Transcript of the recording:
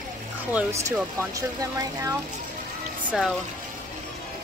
Close to a bunch of them right now. So.